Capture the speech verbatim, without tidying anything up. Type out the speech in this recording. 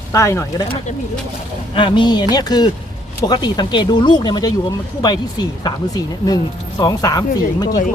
ใต้หน่อยก็ได้ มันจะมีลูก อ่ามีอันเนี้ยคือปกติสังเกตดูลูกเนี่ยมันจะอยู่ประมาณคู่ใบที่สี่สามหรือสี่เนี่ยหนึ่งสองสามสี่เมื่อกี้คู่